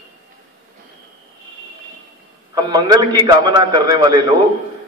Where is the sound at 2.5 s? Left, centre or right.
Centre.